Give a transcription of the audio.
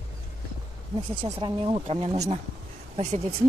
Но сейчас раннее утро, мне нужно посидеть с